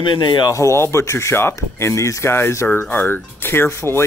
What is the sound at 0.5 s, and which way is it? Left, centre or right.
Speech, left.